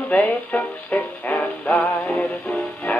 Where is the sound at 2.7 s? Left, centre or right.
Left.